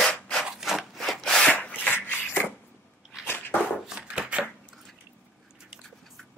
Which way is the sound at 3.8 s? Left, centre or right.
Centre.